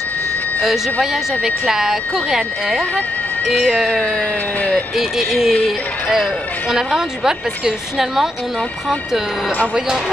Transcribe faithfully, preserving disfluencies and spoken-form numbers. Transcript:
Euh, je voyage avec la Korean Air et, euh, et, et, et euh, on a vraiment du bol parce que finalement on emprunte euh, un voyage.